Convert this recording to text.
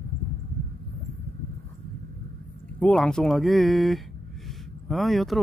Langsung lagi. Ayo terus.